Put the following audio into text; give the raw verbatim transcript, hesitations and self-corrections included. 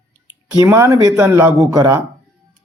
किमान वेतन लागू करा.